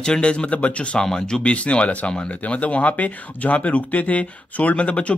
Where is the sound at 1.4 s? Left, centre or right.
Left.